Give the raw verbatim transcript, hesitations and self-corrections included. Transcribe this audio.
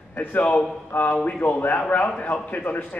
And so uh, we go that route to help kids understand.